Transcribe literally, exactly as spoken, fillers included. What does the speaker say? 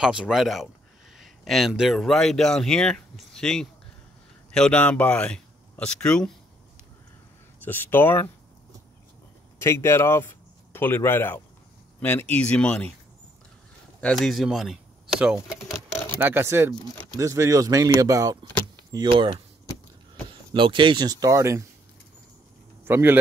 Pops right out. And they're right down here. See? Held down by a screw. It's a star. Take that off, pull it right out. Man, easy money. That's easy money. So, like I said, this video is mainly about your location starting from your left.